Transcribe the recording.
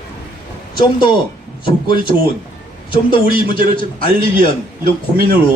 좀 더 조건이 좋은, 좀 더 우리 문제를 좀 알리기 위한 이런 고민으로.